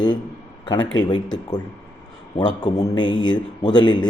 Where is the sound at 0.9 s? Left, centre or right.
Centre.